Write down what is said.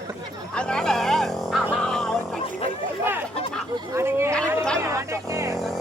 அதனால.